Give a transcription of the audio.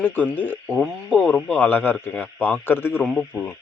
வந்து ரொம்ப ரொம்ப அழகாக இருக்குங்க. பார்க்கறதுக்கு ரொம்ப.